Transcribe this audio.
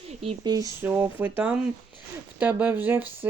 І пішов, і там в тебе вже все.